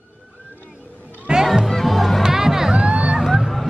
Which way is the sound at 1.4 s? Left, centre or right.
Centre.